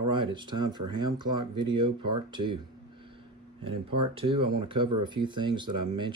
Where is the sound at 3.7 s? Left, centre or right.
Right.